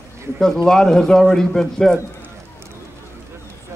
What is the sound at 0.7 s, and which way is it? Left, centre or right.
A man's voice, centre.